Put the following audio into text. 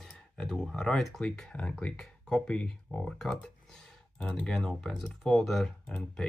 I do a right click and click copy or cut, and again open that folder and paste.